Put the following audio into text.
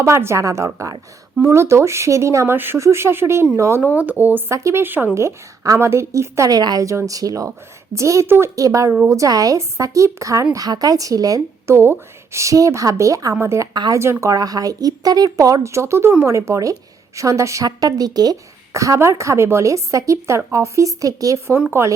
সবার জানা দরকার। মূলত সেদিন আমার শ্বশুর শাশুড়ি, ননদ ও সাকিবের সঙ্গে আমাদের ইফতারের আয়োজন ছিল। যেহেতু এবার রোজায় সাকিব খান ঢাকায় ছিলেন, তো সেভাবে আমাদের আয়োজন করা হয়। ইফতারের পর যতদূর মনে পড়ে সন্ধ্যা 7টার দিকে খাবার খাবে বলে সাকিব তার অফিস থেকে ফোন কলে।